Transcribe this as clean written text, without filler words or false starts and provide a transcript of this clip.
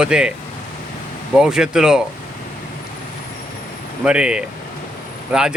పోతే భవిష్యత్తులో మరి రాజ్య.